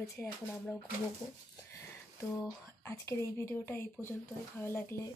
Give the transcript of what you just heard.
এখন আমরাও ঘুমোবো। তো আজকের এই ভিডিওটা এই পর্যন্তই। ভালো লাগলে।